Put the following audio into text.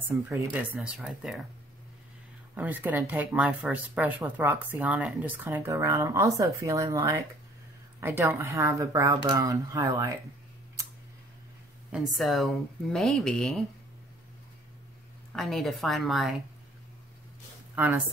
Some pretty business right there. I'm just going to take my first brush with Roxy on it and just kind of go around. I'm also feeling like I don't have a brow bone highlight. And so maybe I need to find my, honestly,